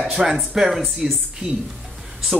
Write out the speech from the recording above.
Transparency is key. So